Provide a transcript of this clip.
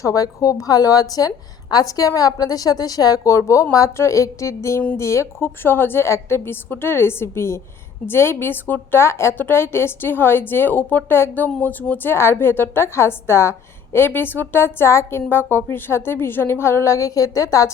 সবাই খুব ভালো আছেন। আজকে আমি আপনাদের সাথে শেয়ার করব মাত্র একটি ডিম দিয়ে খুব সহজে একটা বিস্কুটের রেসিপি। যেই বিস্কুটটা এতটাই টেস্টি হয় যে উপরটা একদম মুচমুচে আর ভেতরটা খাস্তা। এই বিস্কুটটা চা কিংবা কফির সাথে ভীষণই ভালো লাগে খেতে।